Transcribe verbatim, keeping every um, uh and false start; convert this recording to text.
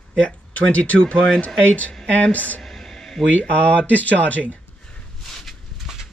Yeah, twenty-two point eight amps. We are discharging.